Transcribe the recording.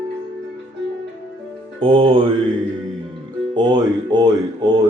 Oy, oy, oy, oy.